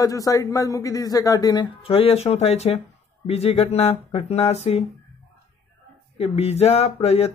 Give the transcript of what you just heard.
બાજુ સાઈડમાં જ મૂકી દીધી છે કાઢીને. જોઈએ શું થાય છે. બીજી ઘટના, ઘટના સી, કે બીજા પ્રયત્ન.